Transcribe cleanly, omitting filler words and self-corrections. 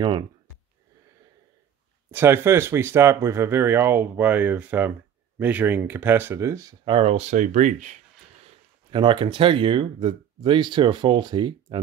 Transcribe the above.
On. So first we start with a very old way of measuring capacitors, RLC bridge. And I can tell you that these two are faulty and